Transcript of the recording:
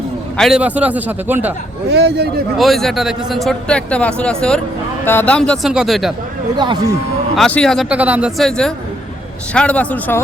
আইডে বাছুর আছে সাথে, কোনটা? ওই যেটা দেখতেছেন ছোট্ট একটা বাছুর আছে ওর। তা দাম যাচ্ছেন কত এটার? 80,000 টাকা দাম যাচ্ছে। এই যে ষাড় বাছুর সহ।